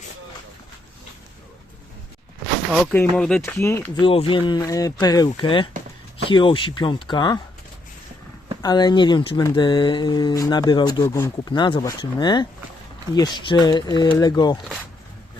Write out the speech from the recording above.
Okej, mordeczki, wyłowiłem perełkę Hiroshi piątka, ale nie wiem, czy będę nabywał drogą kupna, zobaczymy. Jeszcze Lego.